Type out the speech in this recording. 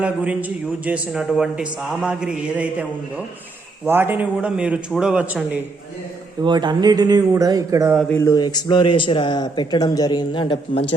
గురించి యూజ్ చేసినటువంటి సామాగ్రి ఏదైతే ఉందో వాటిని కూడా మీరు చూడవచ్చండి. వాటన్నిటినీ కూడా ఇక్కడ వీళ్ళు ఎక్స్ప్లోరేషన్ పెట్టడం జరిగింది. అంటే మంచి.